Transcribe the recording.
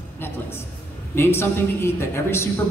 Netflix. Name something to eat that every Super